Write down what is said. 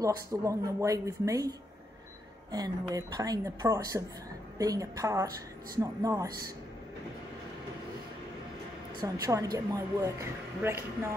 Lost along the way with me, and we're paying the price of being apart. It's not nice. So I'm trying to get my work recognised.